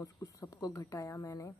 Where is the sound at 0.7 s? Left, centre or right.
Left.